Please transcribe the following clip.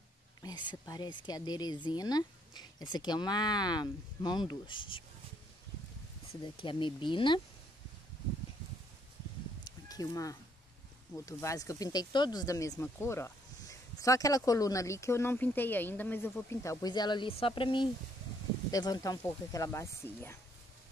Essa parece que é a Derezina. Essa aqui é uma Mondust. Essa daqui é a Mebina. Aqui outro vaso que eu pintei todos da mesma cor, ó. Só aquela coluna ali que eu não pintei ainda, mas eu vou pintar. Eu pus ela ali só pra mim levantar um pouco aquela bacia.